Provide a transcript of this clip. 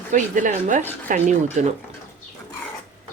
இப்போ இதில் நம்ம தண்ணி ஊற்றணும்.